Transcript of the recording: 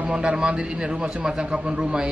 Mondar-mandir ini rumah semacam kampung rumah.